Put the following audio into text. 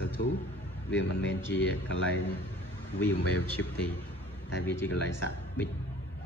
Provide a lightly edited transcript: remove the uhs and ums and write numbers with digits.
2វាមិនមែនជាកន្លែង VMware chip ទេតែវាជាកន្លែងសាក់ bit។